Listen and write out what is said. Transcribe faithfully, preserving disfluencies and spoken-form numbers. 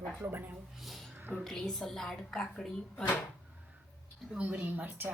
રોટલો બનાવ્યો, રોટલી, સલાડ, કાકડી અને ડુંગળી, મરચાં.